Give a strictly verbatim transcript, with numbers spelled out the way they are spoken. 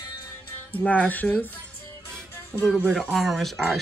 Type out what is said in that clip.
Lashes. A little bit of orange eye.